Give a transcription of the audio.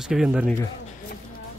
उसके भी अंदर नहीं गए।